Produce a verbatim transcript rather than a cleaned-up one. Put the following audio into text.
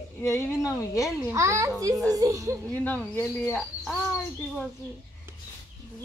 Y ahí vino Miguel y empezó a Ah, sí, sí, sí. Vino Miguel y ella, ay, digo así.